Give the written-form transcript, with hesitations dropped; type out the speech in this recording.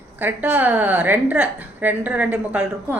கரெக்டாக 2:30, 2:30, 2:45 இருக்கும்.